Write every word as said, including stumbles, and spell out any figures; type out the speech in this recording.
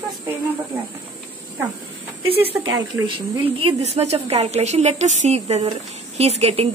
First page number eleven. Come. This is the calculation. We'll give this much of calculation. Let us see whether he is getting.